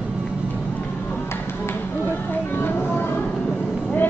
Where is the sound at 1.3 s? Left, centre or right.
Left.